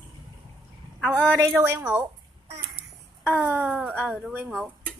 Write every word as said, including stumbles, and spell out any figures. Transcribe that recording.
Âu ơ đi ru em ngủ. Ờ ờ ru em ngủ.